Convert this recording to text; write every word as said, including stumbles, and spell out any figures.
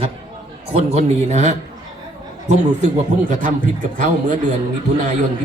ครับ คนคนนี้นะฮะ ผมรู้สึกว่าผมกระทำผิดกับเขาเมื่อเดือนมิถุนายนที่